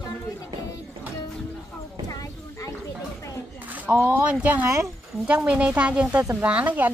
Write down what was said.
អូអញ្ចឹងហ៎អញ្ចឹងមានន័យថាយើងទៅសម្រាលហ្នឹងគេ។